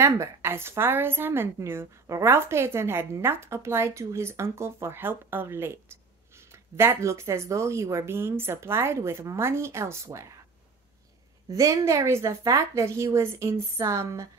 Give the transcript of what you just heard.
Remember, as far as Hammond knew, Ralph Peyton had not applied to his uncle for help of late. That looks as though he were being supplied with money elsewhere. Then there is the fact that he was in some